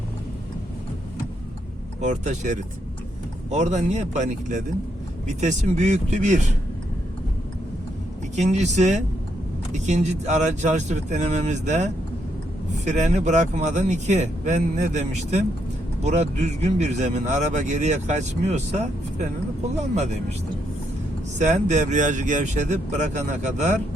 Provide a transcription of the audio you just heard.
Orta şerit. Orada niye panikledin? Vitesin büyüktü bir. İkincisi, ikinci aracı çalıştırıp denememizde freni bırakmadın iki. Ben ne demiştim? Bura düzgün bir zemin. Araba geriye kaçmıyorsa frenini kullanma demiştim. Sen debriyajı gevşetip bırakana kadar.